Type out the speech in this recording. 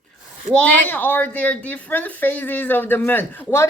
Why are there different phases of the moon? What